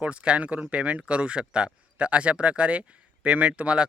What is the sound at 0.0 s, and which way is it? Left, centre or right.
A man's voice, right.